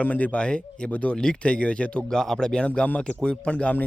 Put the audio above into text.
મંદિર પાસે એ બધો લીક થઈ ગયો છે. તો આપણા બેણપ ગામમાં કે કોઈ પણ ગામની.